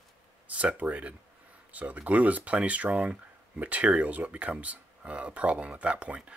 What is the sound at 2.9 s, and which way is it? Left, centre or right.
Speech, centre.